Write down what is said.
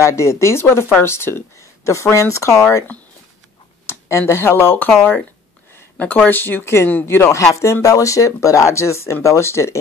I did. These were the first two, the Friends card and the Hello card. And of course, you don't have to embellish it, but I just embellished it.